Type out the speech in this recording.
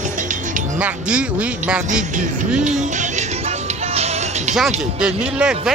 Mardi, oui, mardi 18 janvier 2020.